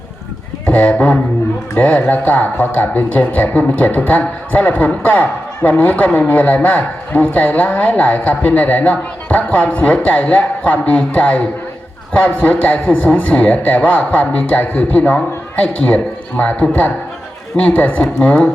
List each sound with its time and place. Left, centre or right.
0.6 s speech: left